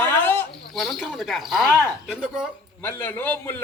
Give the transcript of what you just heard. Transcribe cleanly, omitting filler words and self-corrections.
వనంతమునగా ఎందుకు? మల్లెలో ముల్ల.